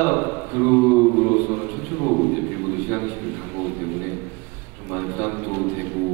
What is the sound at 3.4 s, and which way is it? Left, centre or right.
Speech, left.